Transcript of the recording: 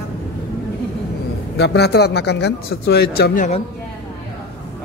Nggak pernah telat makan kan? Sesuai jamnya kan?